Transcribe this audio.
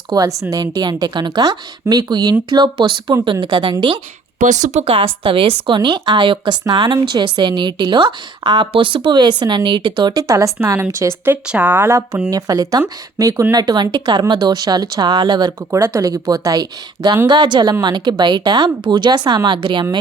చేసుకోవాల్సింది ఏంటి అంటే కనుక మీకు ఇంట్లో పసుపు ఉంటుంది కదండి, పసుపు కాస్త వేసుకొని ఆ యొక్క స్నానం చేసే నీటిలో ఆ పసుపు వేసిన నీటితోటి తల స్నానం చేస్తే చాలా పుణ్య ఫలితం, మీకున్నటువంటి కర్మదోషాలు చాలా వరకు కూడా తొలగిపోతాయి. గంగాజలం మనకి బయట పూజా సామాగ్రి అమ్మే